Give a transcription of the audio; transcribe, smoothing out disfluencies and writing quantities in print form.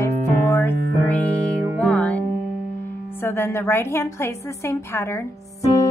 4, 3, 1. So then the right hand plays the same pattern, C,